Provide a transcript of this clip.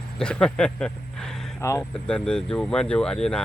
เอา แต่อยู่มันอยู่อันนี้นะ